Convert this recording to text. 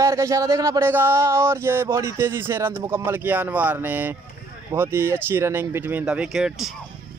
का इशारा देखना पड़ेगा और ये बहुत ही तेज़ी से रन मुकम्मल किया अनवार ने। बहुत ही अच्छी running between the wicket.